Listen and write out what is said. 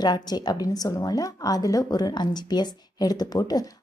திராட்சை அப்படின்னு சொல்லுவோம்ல, அதில் ஒரு 5 பீஸ் எடுத்து போட்டு.